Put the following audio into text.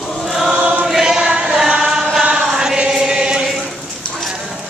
Nombre alabaré.